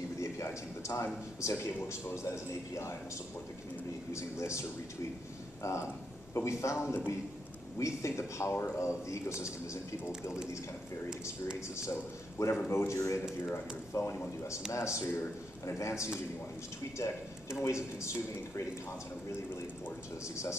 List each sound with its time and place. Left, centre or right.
0.2 s a sound: left
1.4 s a man's voice: left
4.1 s a man's voice: left
11.7 s a man's voice: left
17.6 s speech: left